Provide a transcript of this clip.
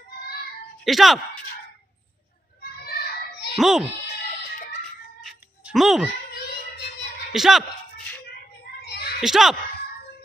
Stop. Move. Move. Stop. Stop.